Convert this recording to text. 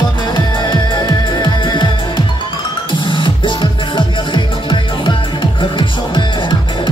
יש כאן אחד יחיד ומיוחד, תמיד שומע.